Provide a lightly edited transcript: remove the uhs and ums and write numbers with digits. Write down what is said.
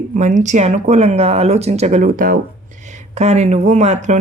మంచి అనుకూలంగా ఆలోచించగలుగుతావు. కానీ నువ్వు మాత్రం.